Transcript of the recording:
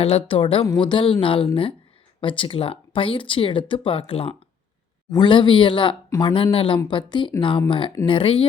நலத்தோட முதல் நாள்னு வச்சுக்கலாம். பயிற்சி எடுத்து பார்க்கலாம். உளவியலாக மனநலம் பற்றி நாம் நிறைய.